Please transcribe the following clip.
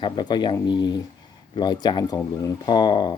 ครับแล้วก็ยังมี รอยจานของหลวงพ่อ